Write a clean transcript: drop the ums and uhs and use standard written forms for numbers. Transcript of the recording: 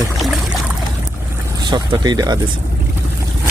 শক্ত টিকা দিছে।